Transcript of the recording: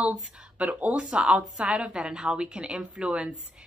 but also outside of that, and how we can influence